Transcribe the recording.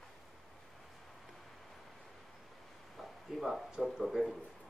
今ちょっと出てきます。